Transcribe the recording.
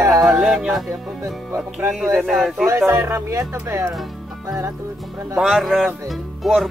La leña. Aquí se necesitan herramientas, pero más para adelante voy comprando barras,